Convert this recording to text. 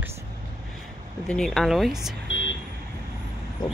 With the new alloys. Well,